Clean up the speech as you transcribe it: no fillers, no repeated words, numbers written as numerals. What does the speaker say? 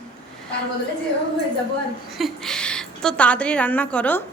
তার বদলে যেভাবে হয়ে যাবো আর। তো তাড়াতাড়ি রান্না করো।